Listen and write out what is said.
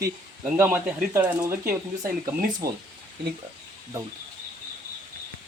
ಗಂಗಾ ಮಾತೆ ಹರಿತಾಳೆ ಅನ್ನೋದಕ್ಕೆ ಇವತ್ತಿನ ದಿವಸ ಇಲ್ಲಿ ಗಮನಿಸ್ಬೋದು. ಇಲ್ಲಿ ಡೌನ್.